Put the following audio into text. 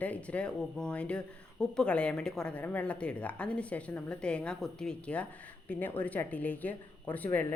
ഇച്ചിരി അതിന്റെ ഉപ്പ് കളയാൻ വേണ്ടി കുറേ നേരം വെള്ളത്തിൽ ഇടുക. അതിന് ശേഷം നമ്മൾ തേങ്ങ കൊത്തി വയ്ക്കുക. പിന്നെ ഒരു ചട്ടിയിലേക്ക് കുറച്ച് വെള്ളം.